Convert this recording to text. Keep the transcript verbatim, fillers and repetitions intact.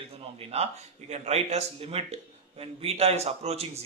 எழுதணும் அப்படின்னா, you can write as limit when beta is approaching.